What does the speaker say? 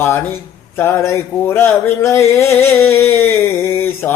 நீ தடை கூறவில்லையே.